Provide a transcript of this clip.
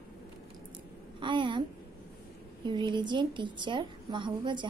I am your religion teacher Mahbuba.